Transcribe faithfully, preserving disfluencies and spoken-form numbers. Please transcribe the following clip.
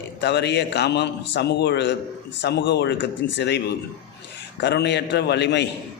தவறிய காமம் சமூக ஒழுக்க சமூக ஒழுக்கத்தின் சிதைவு. கருணையற்ற வலிமை.